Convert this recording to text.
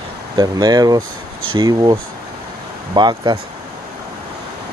Terneros, chivos, vacas.